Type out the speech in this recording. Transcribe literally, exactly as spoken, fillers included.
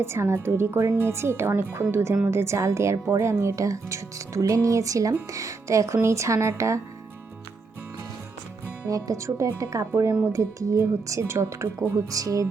ছানা তৈরি করে নিয়েছি। এটা অনেকক্ষণ দুধের মধ্যে জাল দেওয়ার পরে আমি এটা তুলে নিয়েছিলাম। তো এখন এই ছানাটা আমি একটা ছোটো একটা কাপড়ের মধ্যে দিয়ে হচ্ছে যতটুকু হচ্ছে।